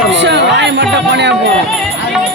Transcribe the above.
வாய் மட்டும் கோணையா போகும்.